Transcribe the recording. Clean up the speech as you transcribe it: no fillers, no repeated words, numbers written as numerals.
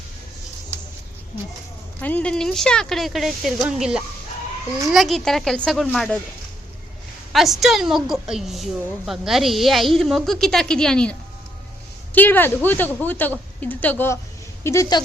ಒಂದು ನಿಮಿಷ ಆ ಕಡೆ ಈ ಕಡೆ ತಿರ್ಗೋಂಗಿಲ್ಲ, ಎಲ್ಲ ಈ ಥರ ಕೆಲಸಗಳು ಮಾಡೋದು. ಅಷ್ಟೊಂದು ಮೊಗ್ಗು, ಅಯ್ಯೋ ಬಂಗಾರಿ, 5 ಮೊಗ್ಗು ಕಿತ್ತಾಕಿದ್ಯಾ ನೀನು. ಕೀಳ್ಬಾರ್ದು. ಹೂ ತಗೋ, ಹೂ ತಗೋ, ಇದು ತಗೋ, ಇದು ತಗೋ.